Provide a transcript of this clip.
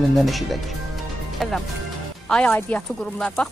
Dilindən eşidək. Ay aidiyyatı qurumlar, bax.